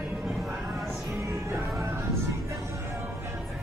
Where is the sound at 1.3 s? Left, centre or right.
Right.